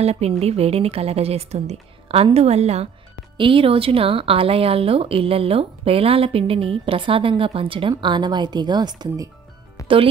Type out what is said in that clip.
పిండి వేడిని కలగజేస్తుంది. అందువల్ల ఈ రోజున ఆలయాల్లో, ఇళ్లల్లో పేలాల పిండిని ప్రసాదంగా పంచడం ఆనవాయితీగా వస్తుంది. తొలి